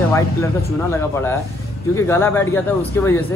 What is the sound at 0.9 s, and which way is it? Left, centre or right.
Speech, centre.